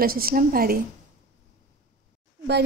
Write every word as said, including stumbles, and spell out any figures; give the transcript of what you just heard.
এসেছিলাম বাড়ি। বাড়ি।